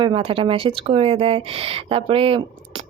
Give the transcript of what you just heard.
মাথাটা ম্যাসেজ করে দেয়। তারপরে।